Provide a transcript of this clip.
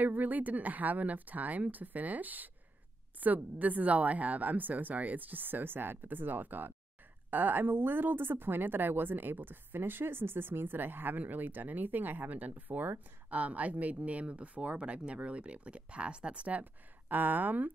I really didn't have enough time to finish, so this is all I have. I'm so sorry. It's just so sad, but this is all I've got. I'm a little disappointed that I wasn't able to finish it, since this means that I haven't really done anything I haven't done before. I've made Neemu before, but I've never really been able to get past that step.